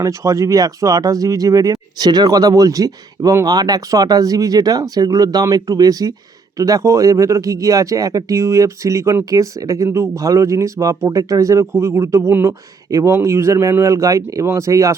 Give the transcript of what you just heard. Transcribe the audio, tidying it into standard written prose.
মানে 6 GB 128 GB যে variant সেটার কথা বলছি, এবং 8 128 জিবি যেটা, সেগুলোর দাম একটু বেশি। তো দেখো, এর ভেতরে কী কী আছে। একটা TUF silicon case, এটা কিন্তু ভালো জিনিস বা প্রোটেক্টর হিসেবে খুবই গুরুত্বপূর্ণ, এবং user manual guide এবং সেই।